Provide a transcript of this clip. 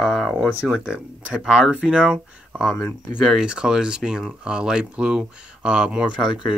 what seems like the typography now, in various colors, this being light blue, more of Tyler the Creator.